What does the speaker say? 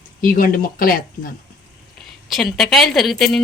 ఇగోండి ముక్కలు వేస్తున్నాను. చింతకాయలు తరిగితే.